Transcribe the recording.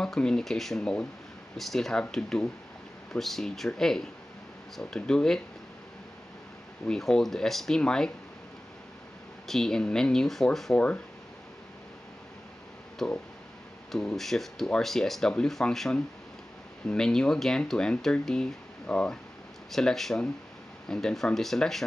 Communication mode, we still have to do procedure A. So to do it, we hold the SP mic, key in menu 44 to shift to RCSW function, and menu again to enter the selection, and then from the selection